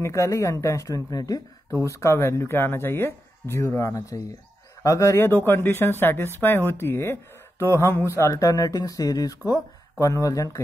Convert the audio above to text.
निकाले N tends to infinity, तो उसका वैल्यू क्या आना चाहिए? जीरो आना चाहिए। अगर ये दो कंडीशन सेटिस्फाई होती है तो हम उस अल्टरनेटिंग सीरीज को कन्वर्जेंट।